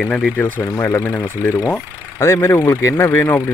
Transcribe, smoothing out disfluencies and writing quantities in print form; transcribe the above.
என்ன டீட்டெயில்ஸ் வேணுமோ எல்லாமே நாங்கள் சொல்லிடுவோம். அதேமாதிரி உங்களுக்கு என்ன வேணும் அப்படின்னு.